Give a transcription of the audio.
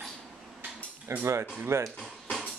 Gledajte, gledajte.